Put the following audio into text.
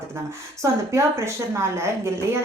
இருந்தாங்க. ஸோ அந்த பியர் ப்ரெஷர்னால இங்கே லேயா.